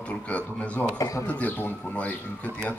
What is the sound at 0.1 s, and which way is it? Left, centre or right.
A man's voice, left.